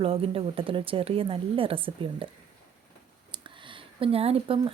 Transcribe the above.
വ്ളോഗിന്റെ കൂട്ടത്തിലൊരു ചെറിയ നല്ല റെസിപ്പിയുണ്ട്. അപ്പം ഞാനിപ്പം